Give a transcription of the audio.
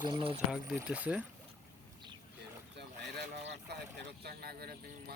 জন্য ঝাঁক দিতেছে। ফেরত চা ভাইরাল হওয়ার চাই, ফেরত চাক না করে তুমি।